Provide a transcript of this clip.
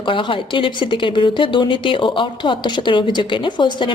করা হয়। টিউলিপ সিদ্দিকের বিরুদ্ধে দুর্নীতি ও অর্থ আত্মসাতের অভিযোগ এনে ফৌজদারি।